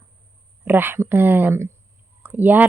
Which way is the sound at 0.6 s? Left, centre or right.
Right.